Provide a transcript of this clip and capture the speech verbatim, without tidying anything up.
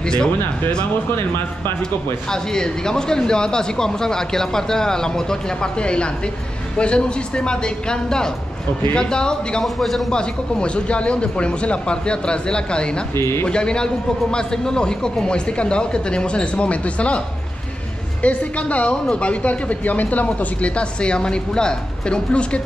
De una, entonces vamos con el más básico, pues. Así es, digamos que el más básico, vamos a, aquí a la parte de la moto, aquí en la parte de adelante, puede ser un sistema de candado. Okay. Un candado, digamos, puede ser un básico como esos yales donde ponemos en la parte de atrás de la cadena. Sí. O ya viene algo un poco más tecnológico como este candado que tenemos en este momento instalado. Este candado nos va a evitar que efectivamente la motocicleta sea manipulada, pero un plus que